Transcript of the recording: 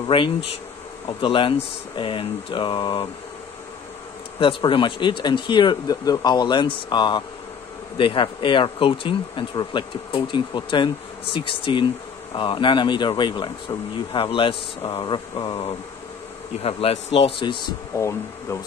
Range of the lens, and that's pretty much it. And here our lens are, they have air coating, antireflective coating for 10, 16 nanometer wavelength, so you have less losses on those.